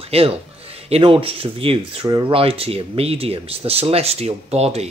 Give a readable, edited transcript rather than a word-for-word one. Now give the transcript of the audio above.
Hill in order to view through a variety of mediums the celestial bodies.